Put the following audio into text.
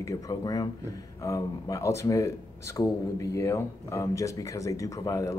Good program. My ultimate school would be Yale, just because they do provide a